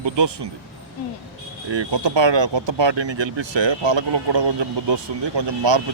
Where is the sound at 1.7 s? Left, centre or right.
Right.